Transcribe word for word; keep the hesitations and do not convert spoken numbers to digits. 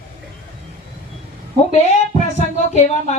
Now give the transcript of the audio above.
હું બે પ્રસંગો કહેવા માંગુ.